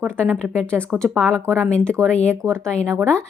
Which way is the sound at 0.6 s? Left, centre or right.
Centre.